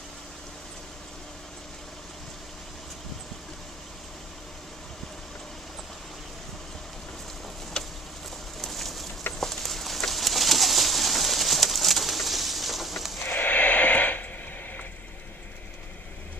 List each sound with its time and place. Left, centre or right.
8.5 s a sound: centre
9.4 s bird: centre
13.2 s snort: left